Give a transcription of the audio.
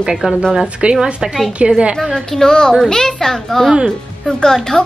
今回この動画作りました、緊急で。なんか昨日、お姉さんが、なんか。